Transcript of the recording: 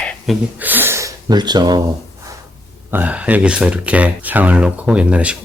여기 넓죠. 아, 여기서 이렇게 상을 놓고 옛날에.